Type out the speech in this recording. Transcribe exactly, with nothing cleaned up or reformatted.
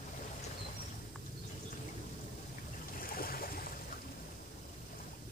(no speech)